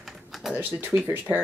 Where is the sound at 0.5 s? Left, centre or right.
Right.